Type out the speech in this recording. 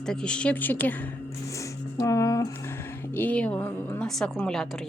Такі щипчики. І у нас акумулятор є.